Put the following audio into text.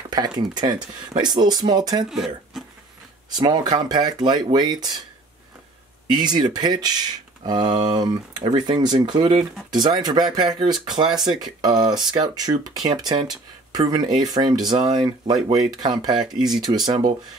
Backpacking tent. Nice little small tent there. Small, compact, lightweight, easy to pitch. Everything's included. Designed for backpackers, classic Scout Troop camp tent, proven A-frame design, lightweight, compact, easy to assemble.